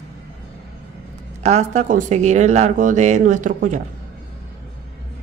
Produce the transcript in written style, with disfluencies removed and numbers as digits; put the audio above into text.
Hasta conseguir el largo de nuestro collar.